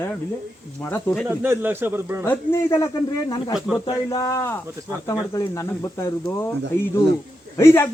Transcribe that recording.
ಇಲ್ಲಿ ಮರ ತೋರಿಸ್ತೀನಿ. 15 ಲಕ್ಷ ಬರ್ಬಿಡೋಣ. 15 ಅಲ್ಲ ಕಣ್ರಿ, ನನ್ಗೆ ಅಷ್ಟು ಬರ್ತಾ ಇಲ್ಲ. ಅರ್ಥ ಮಾಡ್ಕೊಳ್ಳಿ, ನನಗೆ ಬರ್ತಾ ಇರೋದು 5. 5 ಯಾಕೆ?